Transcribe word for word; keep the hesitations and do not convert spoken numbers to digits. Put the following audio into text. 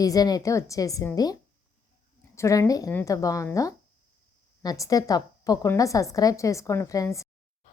Design అయితే వచ్చేసింది. చూడండి ఎంత బాగుందో. నచ్చితే తప్పకుండా సబ్స్క్రైబ్ చేసుకోండి ఫ్రెండ్స్.